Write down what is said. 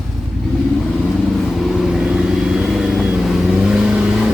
(no speech)